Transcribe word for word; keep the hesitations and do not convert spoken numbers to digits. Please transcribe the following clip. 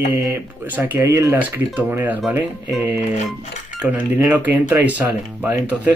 Eh, o sea, que hay en las criptomonedas, ¿vale? Eh, con el dinero que entra y sale, ¿vale? Entonces,